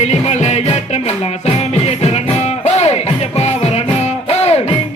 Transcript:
எலிமலை ஏற்றமெல்லாம் சாமியே சரணம், ஐயப்பா வரணும். நீங்க.